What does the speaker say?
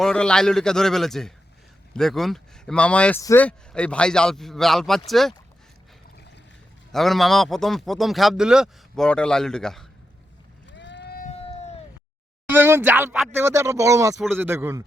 বড়টা লাইলুটিকা ধরে ফেলেছে। দেখুন মামা এসছে, এই ভাই জাল জাল পাচ্ছে। এখন মামা প্রথম প্রথম খ্যাপ দিল, বড়টা লাইলুটিকা। দেখুন জাল পাততে পাততে একটা বড় মাছ পড়েছে দেখুন।